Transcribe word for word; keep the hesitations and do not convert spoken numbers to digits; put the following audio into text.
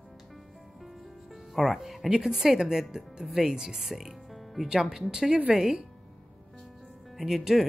All right, and you can see them, they're the, the V's you see. You jump into your V and you do.